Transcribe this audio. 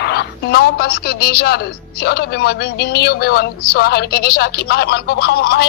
Non, parce que déjà si oto bi mooy bi mu yóbbee woon soirée bi, te déjà kii man boobu xam.